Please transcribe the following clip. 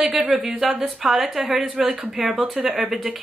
Really good reviews on this product. I heard it's really comparable to the Urban Decay.